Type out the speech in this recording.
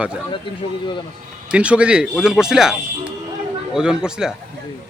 হাজার। 300 কেজি ওজন আছে। 300 কেজি ওজন করছিলা? ওজন করছিলা?